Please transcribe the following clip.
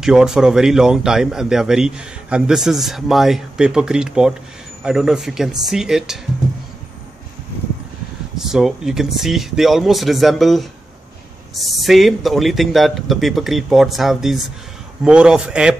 Cured for a very long time, and they are very, and this is my papercrete pot. I don't know if you can see it. So you can see they almost resemble same. The only thing that the papercrete pots have these more of air